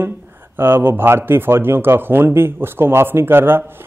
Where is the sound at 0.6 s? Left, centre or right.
Right.